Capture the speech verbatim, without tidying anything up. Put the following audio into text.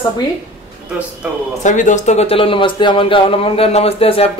सभी दोस्तों सभी दोस्तों को चलो नमस्ते। अमन का अमन का नमस्ते।